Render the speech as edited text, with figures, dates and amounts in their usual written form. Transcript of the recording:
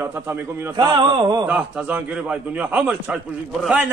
Та мегум ина 10 та зан гирифт, ай дунё ҳамаш чашм пӯшид бира.